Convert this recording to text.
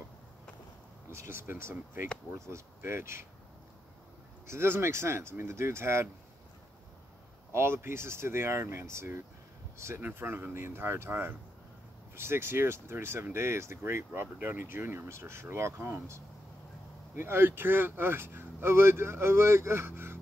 It's just been some fake, worthless bitch. 'Cause it doesn't make sense. I mean, the dude's had all the pieces to the Iron Man suit sitting in front of him the entire time. For 6 years and 37 days, the great Robert Downey Jr., Mr. Sherlock Holmes. I can't, I.